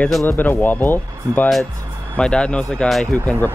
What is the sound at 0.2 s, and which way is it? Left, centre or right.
Speech, left.